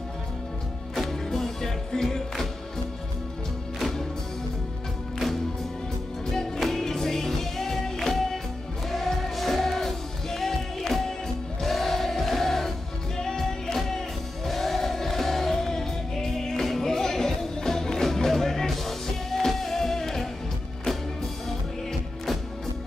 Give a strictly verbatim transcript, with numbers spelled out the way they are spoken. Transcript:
If you want that feel, let me say yeah, yeah, yeah, yeah, yeah, yeah, yeah, yeah, yeah. You really want you. Oh yeah.